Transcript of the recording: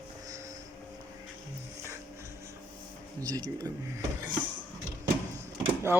Ya.